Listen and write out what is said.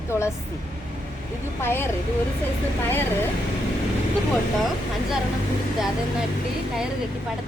துளசி. இது பயறு, இது ஒரு சைஸு பயறு. வித்து போட்டோம், 5-6 எண்ணம் கொடுத்து அதை என்ன இப்படி கயிறு கட்டி படத்தை.